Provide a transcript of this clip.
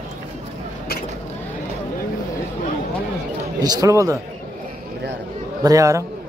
Nechi pul bo'ldi? 1,5. 1,5.